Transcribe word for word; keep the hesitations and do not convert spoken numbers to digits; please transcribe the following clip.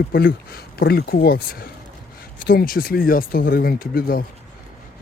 Полі- пролікувався. В тому числі я сто гривень тобі дав.